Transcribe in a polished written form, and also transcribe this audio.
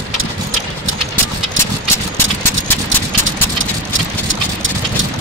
(no speech)